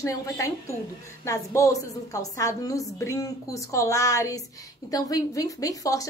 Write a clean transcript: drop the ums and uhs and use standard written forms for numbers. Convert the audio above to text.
Neon vai estar em tudo. Nas bolsas, no calçado, nos brincos, colares. Então vem bem forte.